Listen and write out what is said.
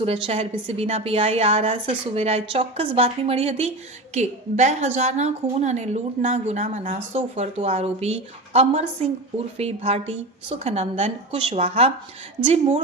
સુરત શહેર પીસીબીના PI RS સુવેરાએ ચોક્કસ બાતમી મળી હતી કે 2000ના ખૂન અને લૂંટના ગુનામાં નાસ્તો ફરતો આરોપી અમરસિંહ ઉર્ફે ભાટી સુખનંદન કુશવાહા, જે મૂળ